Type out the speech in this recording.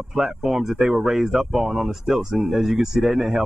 Platforms that they were raised up on the stilts, and as you can see, they didn't help.